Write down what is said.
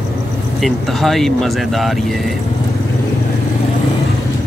इंतहाई मज़ेदार ये।